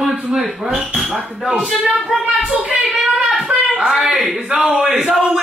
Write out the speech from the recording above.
Doing too much, bro. Lock the door. You shouldn't have broke my 2K, man. I'm not playing with you. Alright, it's over with. It's over with.